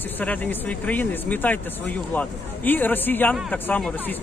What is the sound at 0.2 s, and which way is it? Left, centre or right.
Speech, centre.